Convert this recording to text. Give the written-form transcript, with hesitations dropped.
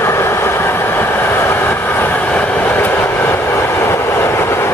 (no speech)